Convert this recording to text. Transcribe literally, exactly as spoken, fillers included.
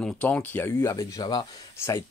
Longtemps qu'il y a eu avec Java Side.